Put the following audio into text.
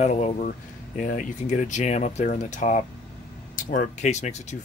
Metal over, you can get a jam up there in the top, or a case makes it too